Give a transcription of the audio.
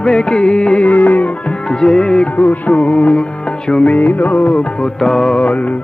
কি যে কুসুম চুমিল ভূতল।